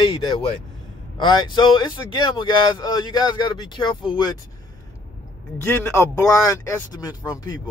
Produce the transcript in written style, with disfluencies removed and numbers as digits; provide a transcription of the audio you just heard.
That way. All right, so it's a gamble, guys. You guys got to be careful with getting a blind estimate from people.